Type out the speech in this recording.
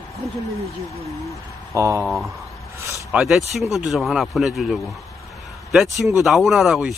건설님이지, 그건. 아, 내 친구도 좀 하나 보내주려고. 내 친구 나오나라고.